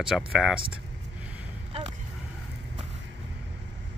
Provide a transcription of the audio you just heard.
Catch up fast. Okay.